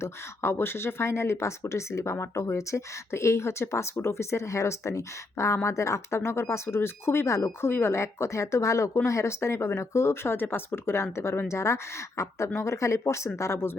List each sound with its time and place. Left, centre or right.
0.0 s speech: left